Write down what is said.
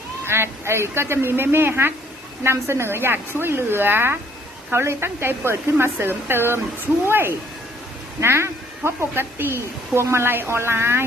ก็จะมีแม่แม่ฮักนำเสนออยากช่วยเหลือ เขาเลยตั้งใจเปิดขึ้นมาเสริมเติมช่วย นะ เพราะปกติพวงมาลัยออนไลน์